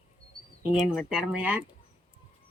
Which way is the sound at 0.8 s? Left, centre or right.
Centre.